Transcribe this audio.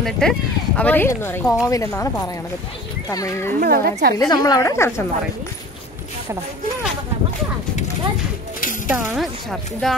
എന്നിട്ട് അവര് കോവിലെന്നാണ് പറയണത്. തമിഴ്നാട്ടിൽ നമ്മളവിടെ ചർച്ചെന്ന് പറയും കേട്ടോ. ഇതാണ് ചർച്ച്. ഇതാണ്.